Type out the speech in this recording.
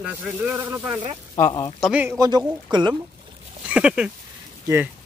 Nah, srendel ora kena pangan rek. Heeh. Tapi koncoku gelem. Nggih.